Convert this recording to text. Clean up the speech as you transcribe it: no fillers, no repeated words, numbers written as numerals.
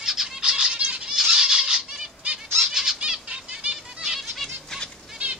(no speech)